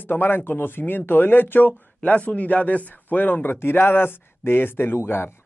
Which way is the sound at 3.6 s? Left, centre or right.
Left.